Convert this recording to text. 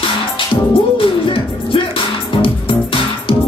Woo! Yeah.